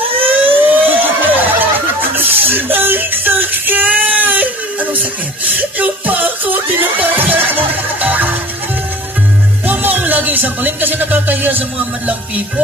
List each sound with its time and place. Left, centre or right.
0.2 s a sound: right
5.6 s music: right
9.7 s music: right